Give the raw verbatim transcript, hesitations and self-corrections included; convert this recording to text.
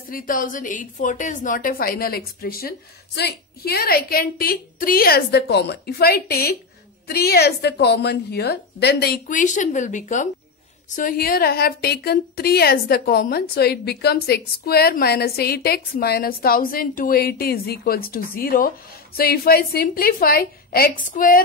three thousand eight hundred forty is not a final expression. So here I can take three as the common. If I take three as the common here, then the equation will become, so here I have taken three as the common, so it becomes x square minus eight x minus one thousand two hundred eighty is equals to zero. So if I simplify, x square